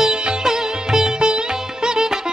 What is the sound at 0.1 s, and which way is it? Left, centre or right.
Sitar, centre.